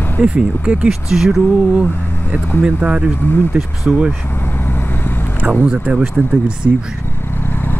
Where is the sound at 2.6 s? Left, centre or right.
Centre.